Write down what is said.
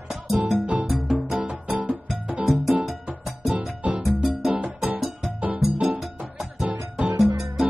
(no speech)